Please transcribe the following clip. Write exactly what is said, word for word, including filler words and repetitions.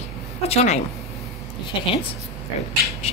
What's your name? You shake hands? Very.